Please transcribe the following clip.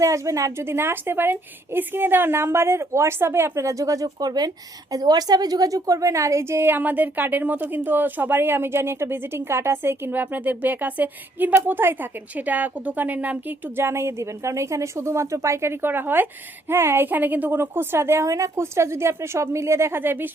আসবেন। আর যদি না আসতে পারেন, স্ক্রিনে দেওয়া নাম্বারের হোয়াটসঅ্যাপে আপনারা যোগাযোগ করবেন, হোয়াটসঅ্যাপে যোগাযোগ করবেন। আর এই যে আমাদের কার্ডের মতো কিন্তু সবারই আমি জানি একটা ভিজিটিং কার্ড আছে, কিংবা আপনাদের ব্যাগ আছে, কিংবা কোথায় থাকেন সেটা দোকানের নাম কি একটু জানাইয়ে দিবেন, কারণ এখানে শুধুমাত্র পাইকারি করা হয়। হ্যাঁ, এখানে কিন্তু কোনো খুচরা দেওয়া হয় না। খুচরা যদি আপনি সব মিলিয়ে দেখা যায় 20